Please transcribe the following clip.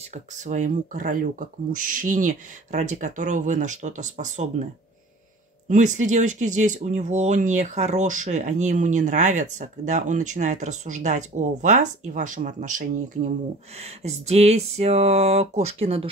Как к своему королю, как к мужчине, ради которого вы на что-то способны. Мысли, девочки, здесь у него нехорошие, они ему не нравятся, когда он начинает рассуждать о вас и вашем отношении к нему. Здесь кошки на душе.